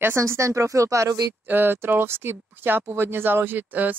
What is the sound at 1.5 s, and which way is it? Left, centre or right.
Speech, right.